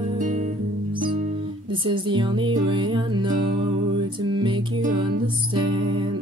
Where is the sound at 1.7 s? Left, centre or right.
Centre.